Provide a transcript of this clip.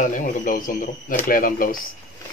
உங்களுக்கு ப்ளவுஸ் வந்துடும். இந்த இருக்குல்ல தான் ப்ளவுஸ்.